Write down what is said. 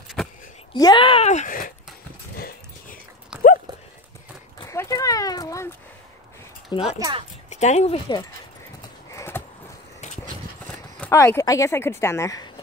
Yeah! What's your one? You know, standing over here. All right, I guess I could stand there.